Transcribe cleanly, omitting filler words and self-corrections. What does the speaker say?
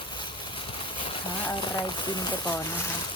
หาอะไรกินไปก่อนนะคะ